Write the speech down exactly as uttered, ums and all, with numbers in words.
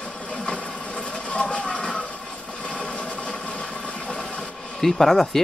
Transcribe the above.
Estoy disparando a ciegas.